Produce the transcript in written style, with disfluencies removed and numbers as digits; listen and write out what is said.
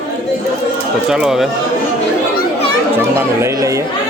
તો ચલો હવે જમવાનું લઈ લઈએ.